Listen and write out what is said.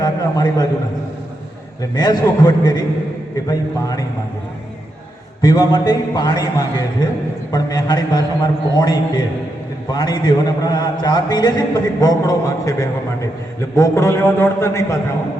કાકા અમારી બાજુના. એટલે મેં શોખવટ કરી કે ભાઈ પાણી માંગે, પીવા માટે પાણી માંગે છે, પણ મેહાણી ભાષામાં મારે પોણી કે પાણી દેવો. અને હમણાં આ ચા પી લે છે ને પછી બોકડો માંગશે બેહવા માટે, એટલે બોકડો લેવા દોડતા નહીં પાછા.